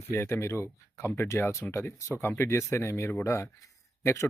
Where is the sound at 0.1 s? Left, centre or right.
Left.